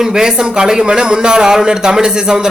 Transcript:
வேஷம் களையும் என முன்னாள் ஆளுநர் தமிழிசை.